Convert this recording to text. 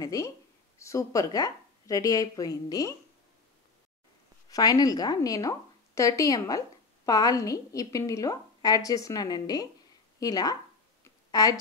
అది సూపర్గా రెడీ అయిపోయింది. ఫైనల్గా నేను 30 ml పాల్ని ఈ పిండిలో యాడ్ చేస్తున్నానండి. ఇలా యాడ్